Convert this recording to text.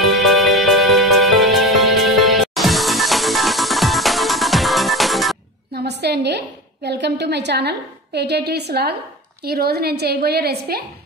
నమస్తే అండి, welcome to my channel పేటేటీస్ vlog. ఈరోజు నేను చేయబోయే రెసిపీ